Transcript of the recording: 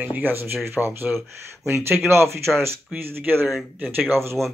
You got some serious problems. So when you take it off, you try to squeeze it together and take it off as one.